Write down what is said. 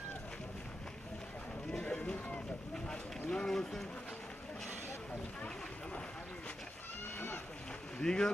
అన్నా నమస్తే.